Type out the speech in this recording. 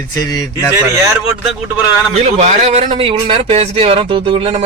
சரி. சரி, ஏர்போர்ட் தான் கூட்டு போற வேணாம். இல்ல, வர வர நம்ம இவ்வளவு நேரம் பேசிட்டே வரோம் தூத்துக்குடியில நம்ம.